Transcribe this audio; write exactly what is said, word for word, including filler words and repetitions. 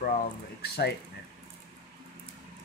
From excitement.